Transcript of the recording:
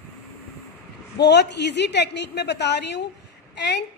बहुत easy technique मैं बता रही हूँ। एंड।